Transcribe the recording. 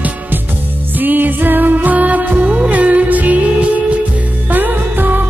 ဇီဇဝါပူရန်ချီပန်းတော့။